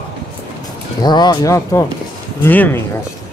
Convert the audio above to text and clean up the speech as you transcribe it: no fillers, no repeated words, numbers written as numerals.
Ja to, nije mi jasno.